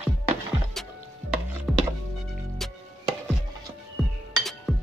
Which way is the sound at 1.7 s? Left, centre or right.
Centre.